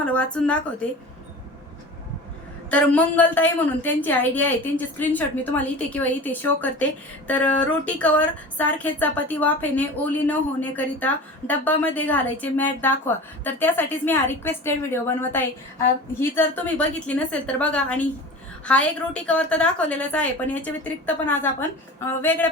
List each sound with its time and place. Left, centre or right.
0.0 s a woman's voice: centre
2.6 s a woman's voice: centre